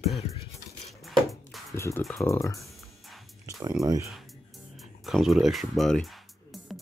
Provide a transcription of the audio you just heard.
Batteries. This is the car. This thing nice. Comes with an extra body.